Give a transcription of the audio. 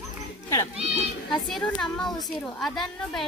ಹೇಳಮ್ಮ. ಹಸಿರು ನಮ್ಮ ಉಸಿರು, ಅದನ್ನು.